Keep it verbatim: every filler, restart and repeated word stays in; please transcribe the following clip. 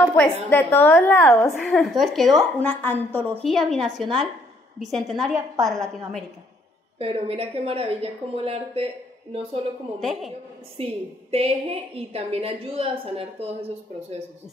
Pues de todos lados. Entonces quedó una antología binacional bicentenaria para Latinoamérica. Pero mira qué maravilla como el arte, no solo como teje. Medio, sí, teje y también ayuda a sanar todos esos procesos.